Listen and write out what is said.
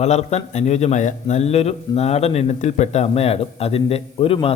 വളർത്താൻ അനുയോജ്യമായ നല്ലൊരു നാടൻ ഇനത്തിൽപ്പെട്ട അമ്മയാടും അതിന്റെ ഒരു മാസം.